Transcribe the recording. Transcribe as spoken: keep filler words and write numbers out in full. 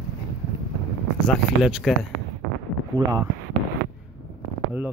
Za chwileczkę kula.